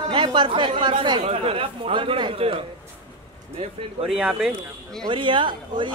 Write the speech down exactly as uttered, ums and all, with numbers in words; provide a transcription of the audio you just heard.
नहीं, perfect perfect. और यहाँ पे। और ये और।